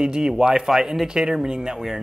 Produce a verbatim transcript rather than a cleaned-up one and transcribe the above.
E D Wi-Fi indicator, meaning that we are